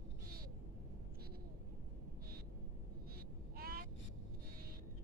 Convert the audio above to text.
B C D E F G.